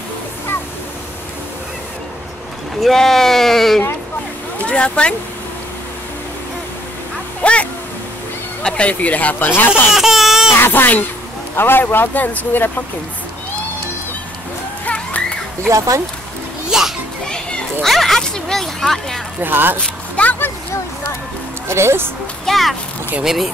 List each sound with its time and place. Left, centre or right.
2.8 s speech: centre
4.6 s speech: centre
7.4 s speech: centre
8.6 s speech: centre
9.9 s baby laughter: centre
10.6 s speech: left
15.7 s speech: right
16.6 s children playing: centre
17.8 s a sound: centre
19.4 s speech: right
20.2 s speech: centre
21.6 s speech: right
22.5 s baby laughter: centre